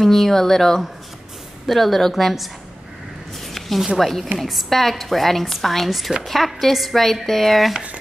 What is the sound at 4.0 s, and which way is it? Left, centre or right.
Speech, centre.